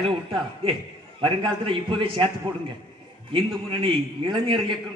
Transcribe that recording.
விட்டா வருங்காலத்துல இப்பவே சேர்த்து போடுங்க. இந்து முன்னணி இளைஞர் இயக்கம்.